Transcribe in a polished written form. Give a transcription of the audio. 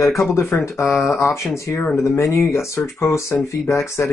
Got a couple different options here under the menu. You got search posts, send feedback, settings.